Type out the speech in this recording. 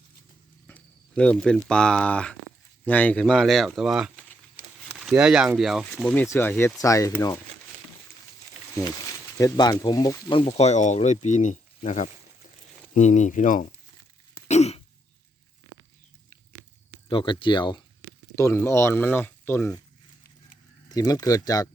เริ่มเป็นป่าใหญ่ขึ้นมาแล้ว แต่ว่าเสียอย่างเดียวบ่มีเชื้อเห็ดใส่พี่น้อง นี่เห็ดบ้านผมมันบ่ค่อยออกเลยปีนี้นะครับ นี่พี่น้อง ดอกกระเจียว ต้นอ่อนมันเนาะ ต้นที่มันเกิดจาก